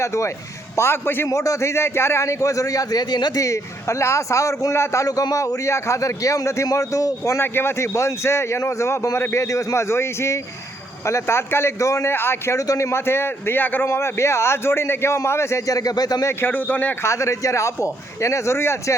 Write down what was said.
હોય. પાક પછી મોટો થઈ જાય ત્યારે આની કોઈ જરૂરિયાત રહેતી નથી. એટલે આ સાવરકુંડલા તાલુકામાં ઉરિયા ખાતર કેમ નથી મળતું, કોના કહેવાથી બંધ છે, એનો જવાબ અમારે 2 દિવસમાં જોઈએ છીએ. એટલે તાત્કાલિક ધોરણે આ ખેડૂતોની માથે દયા કરવામાં આવે. બે હાથ જોડીને કહેવામાં આવે છે અત્યારે કે ભાઈ, તમે ખેડૂતોને ખાતર અત્યારે આપો, એને જરૂરિયાત છે.